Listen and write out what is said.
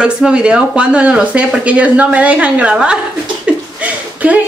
Próximo video, cuando no lo sé, porque ellos no me dejan grabar. ¿Qué?